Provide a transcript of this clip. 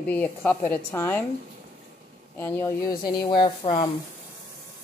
Maybe a cup at a time, and you'll use anywhere from